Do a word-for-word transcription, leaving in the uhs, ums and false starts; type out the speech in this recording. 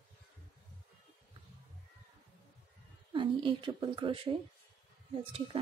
आणि एक triple crochet याच ठिकाणी.